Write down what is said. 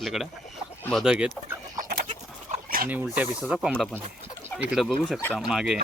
आपल्याकडे बदक आहेत आणि उलट्या पिसाचा कोंबडा पण आहे. इकडे बघू शकता मागे.